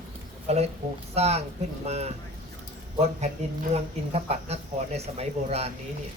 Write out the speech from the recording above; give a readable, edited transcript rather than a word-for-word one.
ก็เลยถูกสร้างขึ้นมา บนแผ่นดินเมืองอินทปัตนครในสมัยโบราณนี้เนี่ย